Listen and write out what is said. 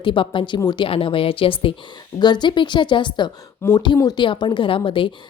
बाप्पांची मूर्ती आणावयाची असते. गरजेपेक्षा जास्त मोठी मूर्ती आपण घरामध्ये.